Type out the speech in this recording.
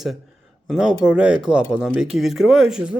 Вона управляє клапаном, який, відкриваючи, зливає.